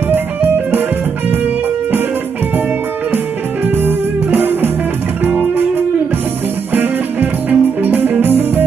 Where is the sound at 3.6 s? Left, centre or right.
Right.